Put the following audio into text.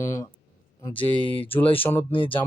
যেই জুলাই সনদ নিয়ে।